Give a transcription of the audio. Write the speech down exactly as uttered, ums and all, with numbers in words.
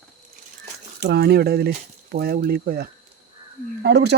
റാണി എവിടെ? ഇതിൽ പോയാ, ഉള്ളിൽ പോയാ? അവിടെ പിടിച്ച.